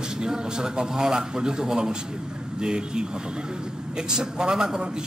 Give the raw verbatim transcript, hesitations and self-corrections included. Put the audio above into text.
মুশকিল, ওর সাথে কথা হওয়ার আগ পর্যন্ত বলা মুশকিল যে কি ঘটনা। একসেপ্ট করা না করার কিছু।